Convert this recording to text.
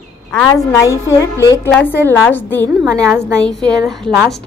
আজ নাইফের প্লে ক্লাসের লাস্ট দিন, মানে আজ নাইফের লাস্ট।